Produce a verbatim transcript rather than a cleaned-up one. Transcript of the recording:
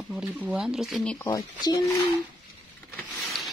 Ribuan. Terus ini kocin.